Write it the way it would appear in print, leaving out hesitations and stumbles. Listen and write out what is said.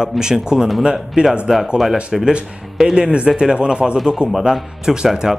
T60'ın kullanımını biraz daha kolaylaştırabilir. Ellerinizle telefona fazla dokunmadan Turkcell T60